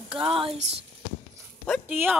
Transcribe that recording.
Guys, what do y'all